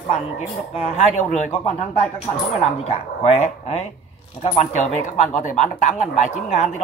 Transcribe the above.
Bạn kiếm được 2,5 triệu, có các bạn thắng tay, các bạn không phải làm gì cả, khỏe đấy. Các bạn trở về các bạn có thể bán được 8.000 7 9.000 thì.